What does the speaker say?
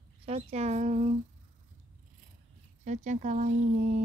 しょうちゃん。しょうちゃんかわいいね。